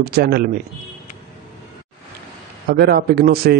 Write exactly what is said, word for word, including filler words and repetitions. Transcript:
Channel में। अगर आप इग्नू से।